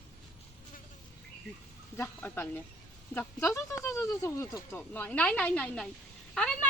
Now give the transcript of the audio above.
যা ওই পারলে যা যাও যাও যাও যাও যাও যাও যাও যাও, নাই নাই নাই নাই নাই, আরে।